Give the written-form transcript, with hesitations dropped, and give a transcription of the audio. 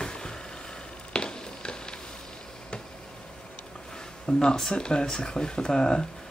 And that's it basically for there.